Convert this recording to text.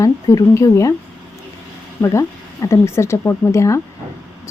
फिरून घेऊया. बघा, आता मिक्सरच्या पॉटमध्ये हा.